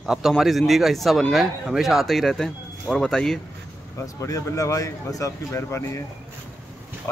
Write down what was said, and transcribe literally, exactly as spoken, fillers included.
आप तो हमारी ज़िंदगी का हिस्सा बन गए, हमेशा आते ही रहते हैं। और बताइए। बस बढ़िया बिल्ला भाई, बस आपकी मेहरबानी है।